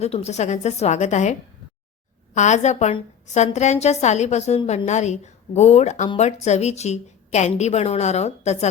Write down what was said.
तुमचं सगळ्यांचं स्वागत आहे. आज आपण संत्र्यांच्या सालीपासून बनणारी गोड आंबट चवीची कँडी बनवणार आहोत. तर चला.